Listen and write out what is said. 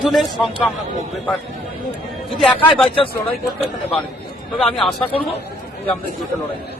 হলে সংখ্যা আমরা কমবে পারি, যদি একাই বাই চান্স লড়াই করতে হয় তাহলে বাড়বে। তবে আমি আশা করব যে আমাদের জোটে লড়াই।